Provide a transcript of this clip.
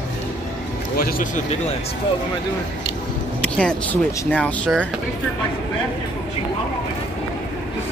Oh, I just switched to the big lens. Fuck, what am I doing? Can't switch now, sir.